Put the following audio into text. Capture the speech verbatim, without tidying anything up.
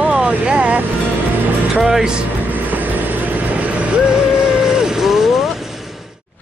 Oh, yeah. Trace. Woo!